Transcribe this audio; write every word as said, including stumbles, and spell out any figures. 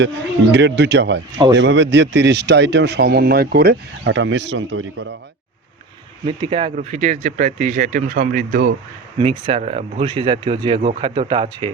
Grade দুইটা হয়। অবশ্যই। এভাবে দিয়ে তিরিশটা আইটেম সমন্বয় করে একটা মিশ্রণ তৈরি করা হয়। মৃত্তিকা অ্যাগ্রোফিডের যে প্রায় তিরিশ আইটেম সমৃদ্ধ মিক্সার ভুসি জাতীয় যে গোখাদ্যটা আছে।